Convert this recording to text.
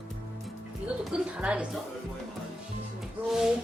이것도 끈 달아야겠어?